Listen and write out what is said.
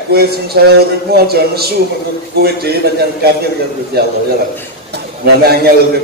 Kowe sengsara uripmu aja nesu, mergo kowe dhewe pancen kafir karo Gusti Allah ya lah. Mulane angel urip.